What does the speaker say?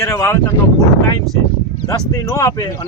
અત્યારે વાવેતરનો full time છે, 10 દી નો આપે. અને.